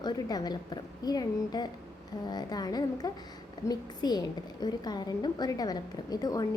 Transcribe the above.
ഒരു ഡെവലപ്പറും, ഈ രണ്ട് ഇതാണ് നമുക്ക് മിക്സ് ചെയ്യേണ്ടത്. ഒരു കളറൻറ്റും ഒരു ഡെവലപ്പറും. ഇത് 1.